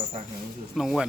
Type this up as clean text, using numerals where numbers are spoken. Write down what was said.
น้องอ้วน